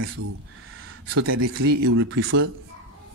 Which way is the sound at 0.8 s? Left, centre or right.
Right.